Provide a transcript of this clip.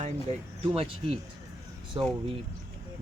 Too much heat. So we